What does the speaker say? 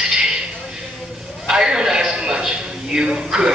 I don't ask much from you, girl.